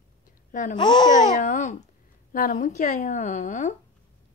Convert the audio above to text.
Lana muốn chơi không? Lana muốn chơi hả?